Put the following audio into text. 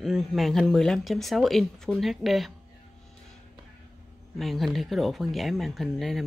Màn hình 15.6 inch Full HD. Màn hình thì cái độ phân giải màn hình đây là.